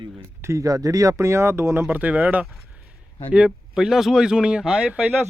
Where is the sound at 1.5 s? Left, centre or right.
Right.